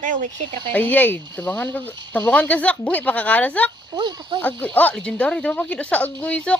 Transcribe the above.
Tayo, weak shit ra kayo. Ay, ay, tabangan ka, Zak. Buhi pa kakala, Zak. Uy, pakoy. Agoy, oh, legendary, di ba pagkito sa agoy, Zak.